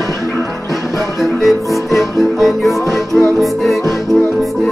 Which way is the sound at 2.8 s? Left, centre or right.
Left.